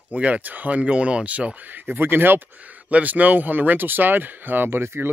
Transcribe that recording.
We got a ton going on. So if we can help, let us know on the rental side. But if you're